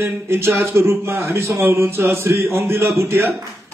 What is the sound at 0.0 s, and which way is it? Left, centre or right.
A man's voice, right.